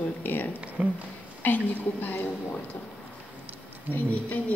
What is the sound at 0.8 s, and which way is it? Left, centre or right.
Speech, right.